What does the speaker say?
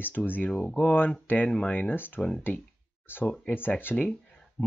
These two 0 gone, 10 minus 20. So it's actually